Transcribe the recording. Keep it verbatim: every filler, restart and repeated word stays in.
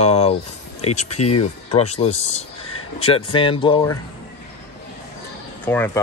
Uh, H P brushless jet fan blower, four amp hour.